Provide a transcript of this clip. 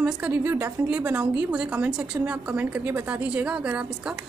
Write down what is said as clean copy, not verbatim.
मैं इसका review definitely बनाऊंगी। मुझे कमेंट सेक्शन में आप कमेंट करके बता दीजिएगा अगर आप इसका